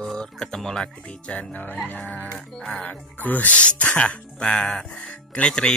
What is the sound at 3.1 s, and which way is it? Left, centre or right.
Speech, left.